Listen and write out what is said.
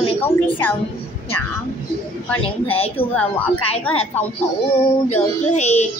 Này có cái sừng nhỏ, con này cũng thể chui vào vỏ cây, có thể phòng thủ được chứ thì.